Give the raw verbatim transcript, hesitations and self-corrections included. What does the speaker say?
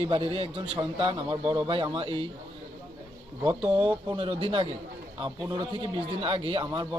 এই বাড়িরই একজন সন্তান, আমার বড় ভাই, আমার এই গত পনেরো দিন আগে, পনেরো থেকে বিশ দিন আগে আমার বড়।